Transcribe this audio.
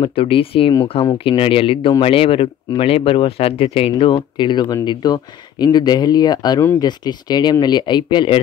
ಮತ್ತು DC ಮುಖಾಮುಖಿ ನಡೆಯಲಿದ್ದು, ಮಳೆ ಬರುವ ಸಾಧ್ಯತೆ ಎಂದು ತಿಳಿದು ಬಂದಿದ್ದು, ಇಂದು ದೆಹಲಿಯ ಅರುಣ್ ಜೇಟ್ಲಿ ಸ್ಟೇಡಿಯಂನಲ್ಲಿ IPL.